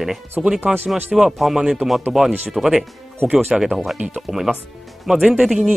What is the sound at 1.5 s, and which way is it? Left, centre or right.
Speech, centre.